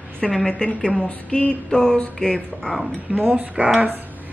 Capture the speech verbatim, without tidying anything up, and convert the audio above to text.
Se me meten que mosquitos, que um, moscas.